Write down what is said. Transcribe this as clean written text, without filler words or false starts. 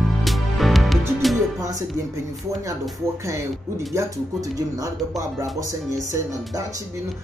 Megye di yie paa sɛ deɛ mpanyinfoɔ ne adɔfoɔ kae, wode bi ato wo kotodwe mu na wode bɛbɔ abrabɔ sɛneɛ sɛ na daakye bi no.